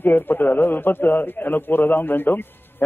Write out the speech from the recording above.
ஏற்பட்டது. அதாவது விபத்து என கூறதான் வேண்டும்.